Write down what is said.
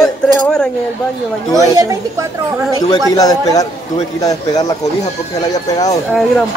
3 horas en el baño bañando. No, y el 24 horas. Tuve que ir a despegar la cobija porque se la había pegado. Ay, gran.